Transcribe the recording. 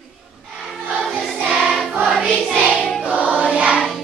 Grote ster, voor wie twinkel jij?